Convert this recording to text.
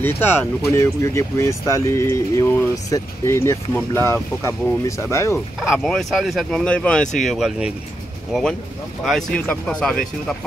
Leta, nou konnen yo gen pou yo enstale yon 7 e 9 manm la, fò w ka voye yon mesaj ba yo. Ah bon, enstale 7 manm nan, e pa anyen serye yo pral vin regle. Ou konprann? Ah, si yo t ap panse avèk, si yo t ap.